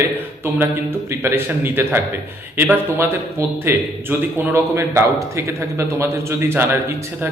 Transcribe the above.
তোমরা কিন্তু প্রিপারেশন নিতে থাকবে। এবার তোমাদের মধ্যে যদি কোনো রকমের ডাউট থেকে থাকে বা তোমাদের যদি জানার ইচ্ছে থাকে।